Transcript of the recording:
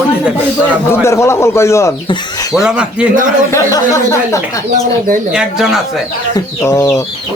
যুদ্ধের ফলাফল কয়জন? বললাম না, একজন আছে। ও।